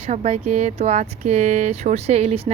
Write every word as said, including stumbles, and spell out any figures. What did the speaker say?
সবাইকে। তো আজকে সর্ষে ইলিশ।